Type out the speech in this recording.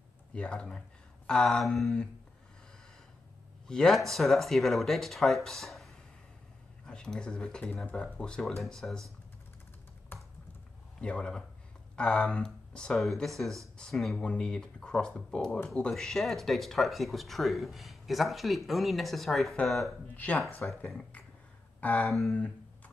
Yeah, I don't know. Yeah, so that's the available data types. Actually, this is a bit cleaner, but we'll see what lint says. Yeah, whatever. So this is something we'll need across the board, although shared data types equals true is actually only necessary for JAX, I think.